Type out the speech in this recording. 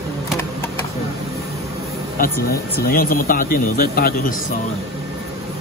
它只能用这么大电流，再大就会烧了。